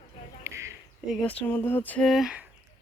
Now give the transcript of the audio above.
এই গাছটার মধ্যে হচ্ছে।